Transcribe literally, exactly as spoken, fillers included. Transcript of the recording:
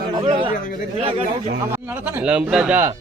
எல்லாம் விட்டாச்சா?